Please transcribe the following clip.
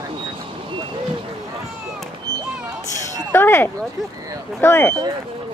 또 해. 또 해.